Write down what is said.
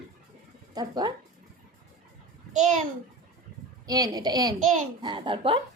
তারপর? M. N, এটা N. N. হ্যাঁ, তারপর?